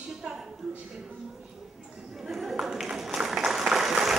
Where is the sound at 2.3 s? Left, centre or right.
Centre.